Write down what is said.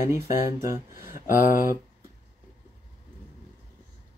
Fanta.